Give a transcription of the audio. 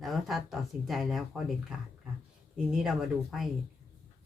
แล้วถ้าตัดสินใจแล้วก็เด็ดขาดค่ะ ทีนี้เรามาดูไพ่